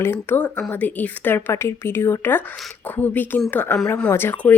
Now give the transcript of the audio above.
বলেন তো আমাদের ইফতার পার্টির ভিডিওটা খুবই কিন্তু আমরা মজা করে।